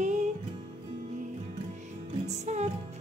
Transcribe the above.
Inside.